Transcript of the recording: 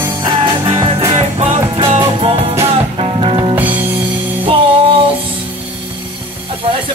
And then they both go for the balls. That's right, I said.